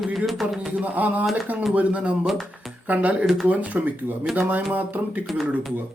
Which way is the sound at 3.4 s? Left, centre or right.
Right.